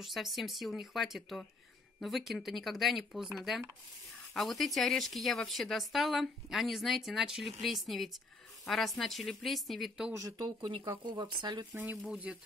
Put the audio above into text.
Уж совсем сил не хватит, то... Но выкинуть-то никогда не поздно, да? А вот эти орешки я вообще достала. Они, знаете, начали плесневеть. А раз начали плесневеть, то уже толку никакого абсолютно не будет.